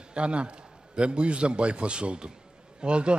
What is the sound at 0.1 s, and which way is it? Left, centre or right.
A man's voice, right.